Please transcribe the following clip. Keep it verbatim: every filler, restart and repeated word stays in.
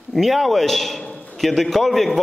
Miałeś kiedykolwiek.